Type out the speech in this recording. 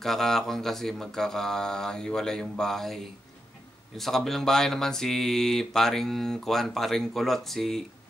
Magkakakuan kasi magkakahiwalay yung bahay. Yung sa kabilang bahay naman si paring Kuan, paring Kulot, si